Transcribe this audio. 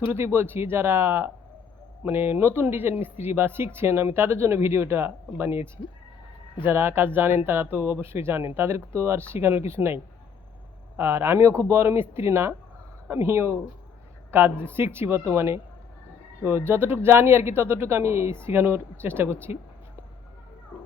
শুরুতেই বলছি, যারা মানে নতুন ডিজাইন মিস্ত্রি বা শিখছেন, আমি তাদের জন্য ভিডিওটা বানিয়েছি। যারা কাজ জানেন তারা তো অবশ্যই জানেন, তাদের তো আর শেখানোর কিছু নাই। আর আমিও খুব বড় মিস্ত্রি না, আমিও কাজ শিখছি বর্তমানে। তো যতটুকু জানি আর কি ততটুকু আমি শেখানোর চেষ্টা করছি।